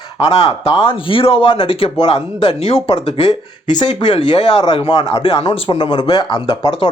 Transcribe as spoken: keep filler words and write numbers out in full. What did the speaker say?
ஆனால் தான் ஹீரோவாக நடிக்க போகிற அந்த நியூ படத்துக்கு இசைப்புயல் ஏஆர் ரஹ்மான் அப்படின்னு அனௌன்ஸ் பண்ண முன்பே அந்த படத்தோட.